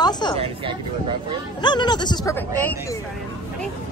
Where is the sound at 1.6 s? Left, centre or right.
Centre.